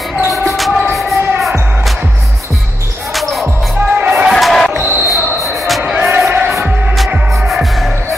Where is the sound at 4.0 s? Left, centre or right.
Right.